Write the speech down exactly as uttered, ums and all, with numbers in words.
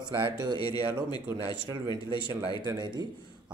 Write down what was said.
Flat ఏరియాలో మీకు natural ventilation light అనేది.